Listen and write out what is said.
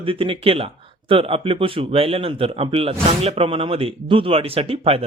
पद्धतीने केला तर आपले पशु व्यायल्यानंतर आपल्याला चांगल्या प्रमाणामध्ये दूध वाढीसाठी फायदा.